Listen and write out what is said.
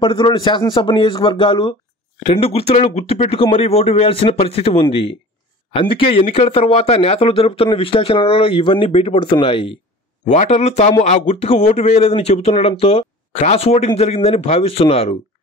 పరిధిలోని శాసనసభ నియోజకవర్గాలు రెండు గుర్తులను గుర్తుపెట్టుకు మరీ ఓటు వేయాల్సిన పరిస్థితి ఉంది. అందుకే ఎన్నికల తర్వాత నేతలు జరుపుతున్న విశ్లేషణలలో ఇవన్నీ బయటపడుతున్నాయి. ఓటర్లు తాము ఆ గుర్తుకు ఓటు వేయలేదని చెబుతుండటంతో క్రాస్ ఓటింగ్ జరిగిందని భావిస్తున్నారు.